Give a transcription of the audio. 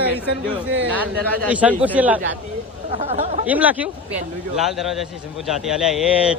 લાલ દરવાજા. ઈસનપુર છે. એમ લખ્યું, લાલ દરવાજા છે ઈસનપુર જાતી. અલ્યા એ.